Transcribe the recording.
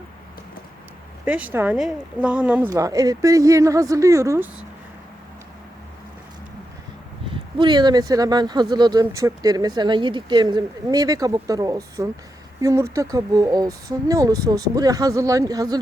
5 tane lahanamız var. Evet, böyle yerini hazırlıyoruz. Buraya da mesela ben hazırladığım çöpleri, mesela yediklerimizin meyve kabukları olsun, yumurta kabuğu olsun, ne olursa olsun buraya hazırlıyoruz.